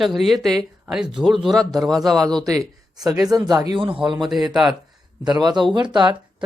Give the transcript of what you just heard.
घरी येते आणि जोरजोरात दरवाजा वाजवते. सगळेजण जागी होऊन हॉलमध्ये येतात. दरवाजा उघडतात तर.